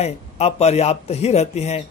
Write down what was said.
अपर्याप्त ही रहती हैं।